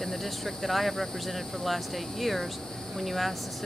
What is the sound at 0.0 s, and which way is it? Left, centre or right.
Speech, centre.